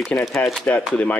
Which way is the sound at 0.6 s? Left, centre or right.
Left.